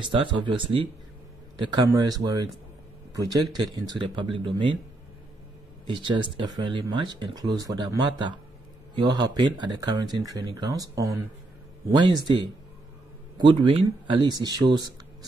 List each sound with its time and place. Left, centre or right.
0.1 s speech: centre
5.9 s speech: centre
13.4 s speech: right